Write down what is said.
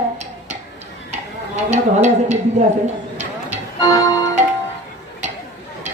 মাগুলো তো ভালো আছে, দিকে আছে।